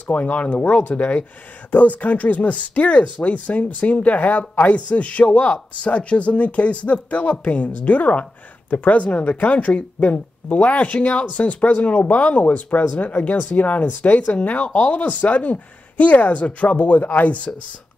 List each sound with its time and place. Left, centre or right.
0.1 s speech: left